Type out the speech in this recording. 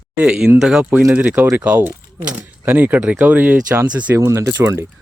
ఇంతగా పోయినది రికవరీ కావు, కానీ ఇక్కడ రికవరీ అయ్యే ఛాన్సెస్ ఏముందంటే చూడండి.